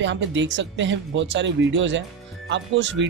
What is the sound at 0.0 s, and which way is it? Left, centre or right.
Speech, right.